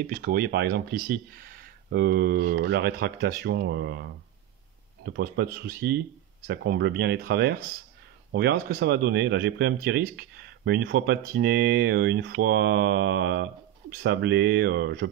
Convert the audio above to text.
Puisque vous voyez par exemple ici, la rétractation ne pose pas de soucis, ça comble bien les traverses. On verra ce que ça va donner. Là j'ai pris un petit risque, mais une fois patiné, une fois sablé, je